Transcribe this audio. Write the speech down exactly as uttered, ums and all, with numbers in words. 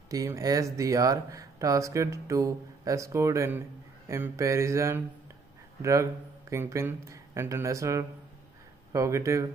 Team as they are tasked to escort an imprisoned drug kingpin, international fugitive.